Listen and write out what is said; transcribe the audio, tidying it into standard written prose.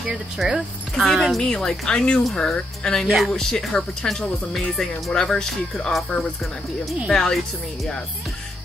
Hear the truth. Because even me, like, I knew her, and I knew her potential was amazing, and whatever she could offer was going to be of value to me, yes.